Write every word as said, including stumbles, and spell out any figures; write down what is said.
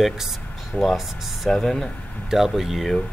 Six plus seven w.